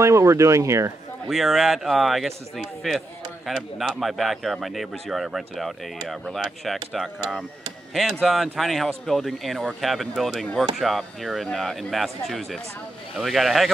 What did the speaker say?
Explain what we're doing here. We are at, I guess it's the fifth, kind of not my backyard, my neighbor's yard. I rented out a relaxshacks.com hands-on tiny house building and or cabin building workshop here in Massachusetts. And we got a heck